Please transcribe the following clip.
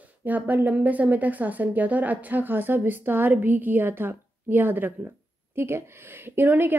यहाँ पर लंबे समय तक शासन किया था और अच्छा खासा विस्तार भी किया था, याद रखना, ठीक है। इन्होंने क्या